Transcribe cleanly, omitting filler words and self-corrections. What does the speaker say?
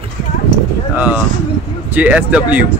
JSW.